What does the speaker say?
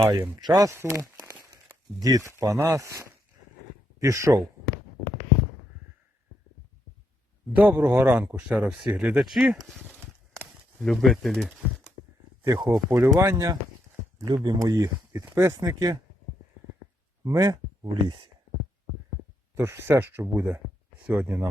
Гаєм часу, дід Панас пішов. Доброго ранку ще раз всі глядачі, любителі тихого полювання, любі мої підписники. Ми в лісі. Тож все, що буде сьогодні нам.